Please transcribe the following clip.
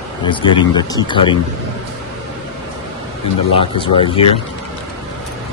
Is getting the key cutting, and the lock is right here.